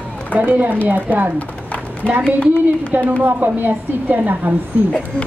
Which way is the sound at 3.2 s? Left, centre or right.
Right.